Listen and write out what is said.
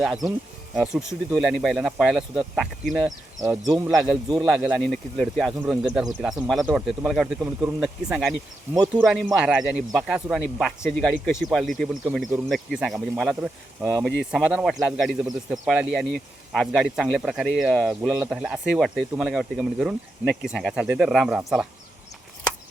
अजून सुटसुटीत होईल आणि बैलांना पळायला सुद्धा ताकदीनं जोम लागेल, जोर लागेल आणि नक्कीच लढती अजून रंगतदार होतील असं मला तर वाटतंय. तुम्हाला काय वाटतं कमेंट करून नक्की सांगा. आणि मथुर आणि महाराज आणि बकासूर आणि बादशाची गाडी कशी पळाली ते पण कमेंट करून नक्की सांगा. म्हणजे मला तर म्हणजे समाधान वाटलं, आज गाडी जबरदस्त पळाली आणि आज गाडी चांगल्या प्रकारे गुलालात राहिला असंही वाटतंय. तुम्हाला काय वाटतं कमेंट करून नक्की सांगा. चालतंय तर राम राम, चला.